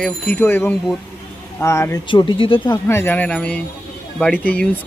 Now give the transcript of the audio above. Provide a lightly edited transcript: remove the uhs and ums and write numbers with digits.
কিটো এবং বুট। আর চটি জুতো তো আপনারা জানেন আমি বাড়িতে ইউজ।